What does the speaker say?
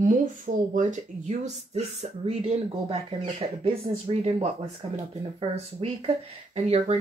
Move forward, use this reading, go back and look at the business reading, what was coming up in the first week, and you're going